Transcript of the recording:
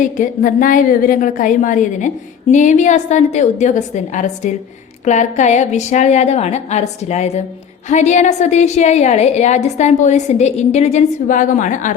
നിർണായക വിവരങ്ങൾ കൈമാറിയതിന് നേവി ആസ്ഥാനത്തെ ഉദ്യോഗസ്ഥൻ അറസ്റ്റിൽ. ക്ലർക്കായ വിശാൽ യാദവാണ് അറസ്റ്റിലായത്. ഹരിയാന സ്വദേശിയായ ഇയാളെ രാജസ്ഥാൻ പോലീസിന്റെ ഇന്റലിജൻസ് വിഭാഗമാണ്.